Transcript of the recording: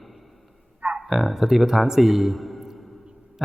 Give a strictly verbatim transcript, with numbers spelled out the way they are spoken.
อ่าสติปัฏฐานสี่